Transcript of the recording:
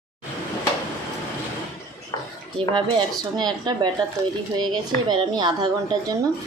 এভাবে একসঙ্গে একটা ব্যাটার তৈরি হয়ে গেছে। এবার আমি আধা ঘন্টার জন্য